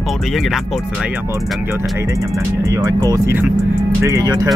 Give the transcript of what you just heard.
ពោតដូចយើងគេដាំពោតសលៃបងប្អូនដឹងយកធ្វើអីទេខ្ញុំដឹងយកឲ្យគោស៊ីហ្នឹងឬគេយកធ្វើ។